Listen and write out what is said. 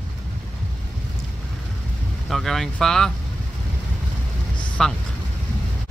Not going far. Sunk.